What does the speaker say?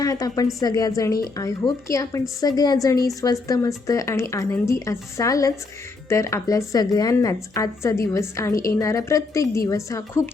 आहात आपण सगळ्याजणी? I hope की आपण सगळ्याजणी स्वस्थ, मस्त आणि आनंदी असालच. तर आपल्या सगळ्यांनाच आजचा दिवस आणि येणारा प्रत्येक दिवस हा खूप